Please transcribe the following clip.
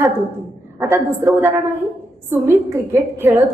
खात होती. आता दुसरं उदाहरण आहे, सुमित क्रिकेट खेळत.